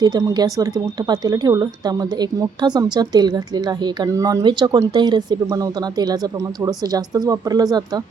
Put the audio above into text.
त्यामुळे गॅसवरती मोठं पातेलं ठेवलं, त्यामध्ये एक मोठा चमचा तेल घातलेलं आहे, कारण नॉनव्हेजच्या कोणत्याही रेसिपी बनवताना तेलाचं प्रमाण थोडंसं जास्तच वापरलं जातं.